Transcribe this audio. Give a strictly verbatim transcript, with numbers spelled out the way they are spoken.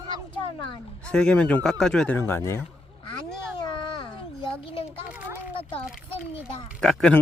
삼천 원. 세 개면 좀 깎아줘야 되는 거 아니에요? 아니에요. 여기는 깎는 것도 없습니다. 깎는.